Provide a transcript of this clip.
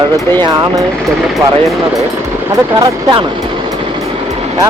കഴുതയാണ് എന്ന് പറയുന്നത് അത് കറക്റ്റാണ്.